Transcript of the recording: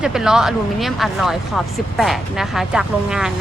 จะเป็นล้ออลูมิเนียมอัลลอยขอบ 18 นะคะ จากโรงงาน